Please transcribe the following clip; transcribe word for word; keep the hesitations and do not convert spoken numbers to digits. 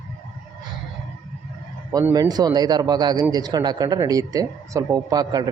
ಒಂದು ಮೆಣಸು ಒಂದು ಐದಾರು ಭಾಗ ಆಗಂಗೆ ಜಜ್ಕೊಂಡು ಹಾಕೊಂಡ್ರೆ ನಡೆಯುತ್ತೆ. ಸ್ವಲ್ಪ ಉಪ್ಪು ಹಾಕ್ಕೊಳ್ರಿ.